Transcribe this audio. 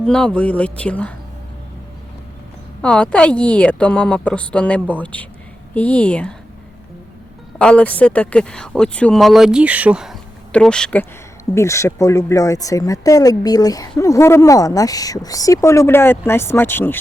Одна вилетіла. А, та є, то мама просто не бачить. Є. Але все-таки оцю молодішу трошки більше полюбляє цей метелик білий. Ну, гурман, а що? Всі полюбляють найсмачніше.